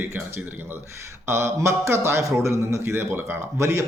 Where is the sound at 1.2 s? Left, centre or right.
Right.